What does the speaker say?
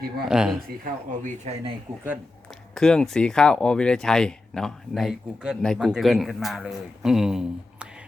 ที่ว่าเครื่องสีข้าวอวีชัยใน Google เครื่องสีข้าวอวิรชัยเนาะใน ใน Google ใน มันจะ Google วิ่งขึ้นมาเลย อืม